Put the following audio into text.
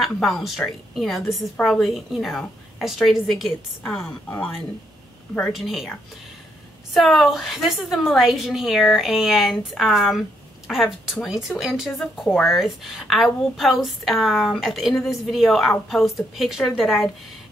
Bone straight. You know, this is probably, you know, as straight as it gets on virgin hair. So this is the Malaysian hair, and I have 22 inches, of course. I will post, at the end of this video, I'll post a picture that I